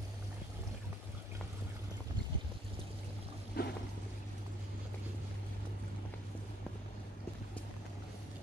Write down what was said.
(no speech)